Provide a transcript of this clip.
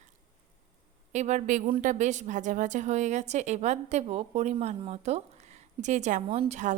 এবার বেগুনটা বেশ ভাজা ভাজা হয়ে গেছে। এবার দেব পরিমাণ মতো, যে যেমন ঝাল।